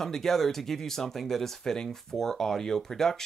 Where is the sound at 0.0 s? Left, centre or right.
Centre.